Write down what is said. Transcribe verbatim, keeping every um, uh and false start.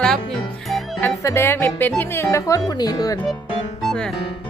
รับนี่ อันแสดงนี่เป็นที่หนึ่งนะคนผู้นี้เพิ่น เพิ่น